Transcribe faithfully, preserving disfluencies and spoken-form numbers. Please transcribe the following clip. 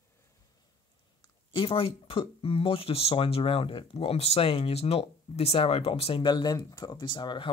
If I put modulus signs around it, what I'm saying is not this arrow, but I'm saying the length of this arrow, how